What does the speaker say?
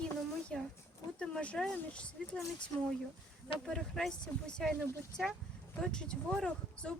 Україно моя, бути межею між світлом і тьмою, на перехресті буття й небуття точить ворог зуби.